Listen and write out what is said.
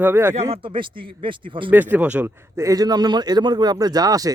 আর কি। আমার তো বেশি ফসল। বেশি ফসল। তো এই জন্য আপনি এটা মনে করেন আপনার যা আসে।